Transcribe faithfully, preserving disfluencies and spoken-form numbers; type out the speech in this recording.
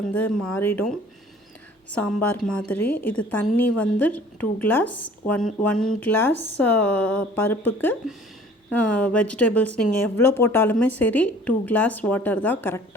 வந்து மாறிடும், சாம்பார் மாதிரி. இது தண்ணி வந்து two glass, one one glass பருப்புக்கு வெஜிடபிள்ஸ் நீங்கள் எவ்வளோ போட்டாலுமே சரி, two class water தான் கரெக்டாக.